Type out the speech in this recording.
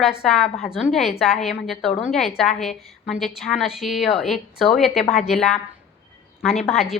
थोडासा भाजून घ्यायचा आहे, म्हणजे तळून घ्यायचा आहे, म्हणजे छान अशी एक चव येते भाजीला आणि भाजी.